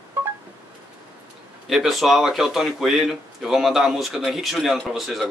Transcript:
E aí pessoal, aqui é o Tony Coelho. Eu vou mandar a música do Henrique Juliano para vocês agora.